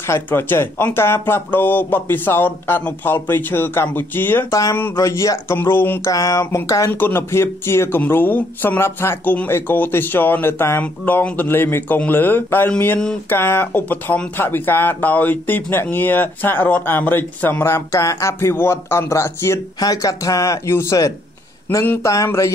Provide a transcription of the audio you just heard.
ខេត្តក្រចេះ។ អង្គការផ្លាស់ប្ដូរបទពិសោធន៍អនុផលព្រៃឈើកម្ពុជា តាមរយៈគម្រោងការបង្កើនគុណភាពជាគំរូសម្រាប់សហគមន៍អេកូទេសចរនៅតាមដងទន្លេមេគង្គលើ ដែលមានការឧបត្ថម្ភថវិកាដោយទីភ្នាក់ងារសហរដ្ឋអាមេរិកសម្រាប់ការអភិវឌ្ឍអន្តរជាតិ ហៅកាត់ថា USAID និងតាមរយៈ